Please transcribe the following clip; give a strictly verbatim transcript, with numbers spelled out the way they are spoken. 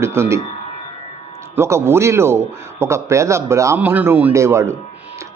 పెడుతుంది. ఒక ఊరిలో ఒక పేద బ్రాహ్మణుడు ఉండేవాడు.